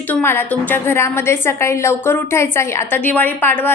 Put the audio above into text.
तुम्हाला तुमच्या घरामध्ये सकाळी लवकर उठायचं आहे. आता दिवाळी पाडवा.